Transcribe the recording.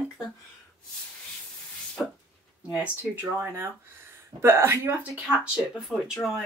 Yeah, it's too dry now. But you have to catch it before it dries.